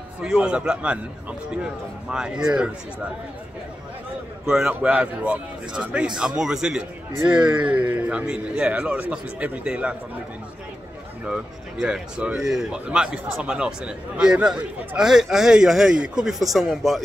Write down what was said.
For your, as a black man, I'm speaking from my experiences, like growing up where I grew up, you know what I mean? I'm more resilient. You know what I mean? Yeah, a lot of the stuff is everyday life I'm living, you know. Yeah, so but it might be for someone else, innit? Yeah, no, I hear you. It could be for someone, but.